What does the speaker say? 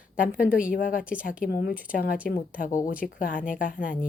남편도 이와 같이 자기 몸을 주장하지 못하고 오직 그 아내가 하나니.